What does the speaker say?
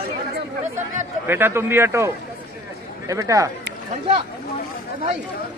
बेटा तुम भी हटो। ए बेटा।